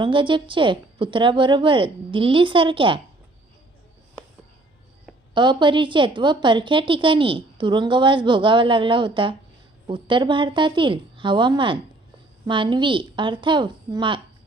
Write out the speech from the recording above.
औरंगजेबच्या पुत्राबरोबर दिल्लीसारख्या अपरिचित व परक्या ठिकाणी तुरुंगवास भोगावा लागला होता. उत्तर भारतातील हवामान मानवी अर्थात.